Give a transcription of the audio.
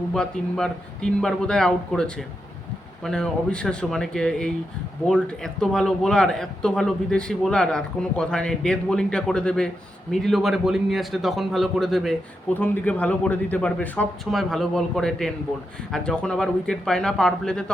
বা তিনবার বোধহয় আউট করেছে। মানে অবিশ্বাস্য, মানে কে এই বোল্ট এত ভালো বোলার, এত ভালো বিদেশি বোলার, আর কোনো কথা নেই। ডেথ বোলিংটা করে দেবে, মিডিল ওভারে বোলিং নিয়ে আসলে তখন ভালো করে দেবে, প্রথম দিকে ভালো করে দিতে পারবে, সব সময় ভালো বল করে ট্রেন্ট বোল্ট। আর যখন আবার উইকেট পায় না পাওয়ার প্লেতে।